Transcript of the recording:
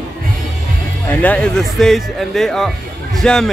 And that is the stage, and they are jamming.